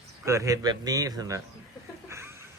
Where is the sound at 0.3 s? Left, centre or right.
Centre.